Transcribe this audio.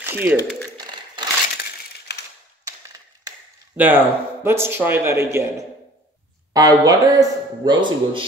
Here. Now, let's try that again. I wonder if Rosie would